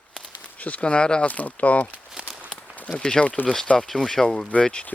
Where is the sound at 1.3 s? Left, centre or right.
Left.